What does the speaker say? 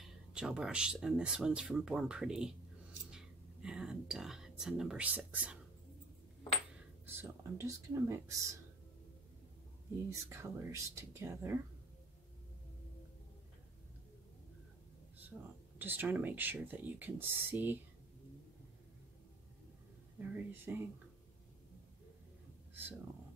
gel brush, and this one's from Born Pretty, and it's a number 6. So I'm just going to mix these colors together. So I'm just trying to make sure that you can see everything. So